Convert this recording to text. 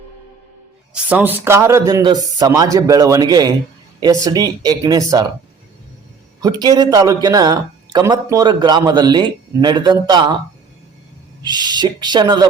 ಸಂಸ್ಕಾರದಿಂದ ಸಮಾಜ ಬೆಳವಣಿಗೆ, SD Ekne sir. Hukkeri ತಾಲೂಕಿನ ಕಮತ್ನೂರ ಗ್ರಾಮದಲ್ಲಿ ನಡೆದಂಥ ಶಿಕ್ಷಣದ.